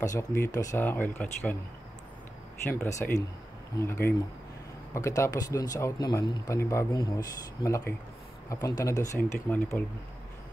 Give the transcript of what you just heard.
Pasok dito sa oil catch can. Siyempre sa in ang lagay mo. Pagkatapos doon sa out naman, panibagong hose, malaki, papunta na doon sa intake manifold.